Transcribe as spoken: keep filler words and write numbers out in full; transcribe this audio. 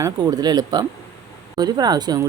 കൂടുതൽ എളുപ്പം. ഒരു പ്രാവശ്യവും.